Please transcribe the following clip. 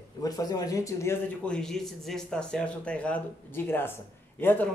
Eu vou te fazer uma gentileza de corrigir e te dizer se está certo ou está errado de graça. Entra no